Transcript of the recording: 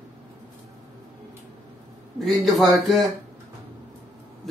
Birinci farkı.